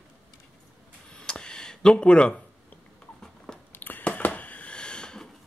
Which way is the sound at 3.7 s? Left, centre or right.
Left.